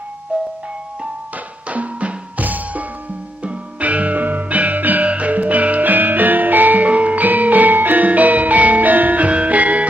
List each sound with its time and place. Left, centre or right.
0.3 s music: right
1.7 s music: right
5.0 s music: right
6.9 s music: right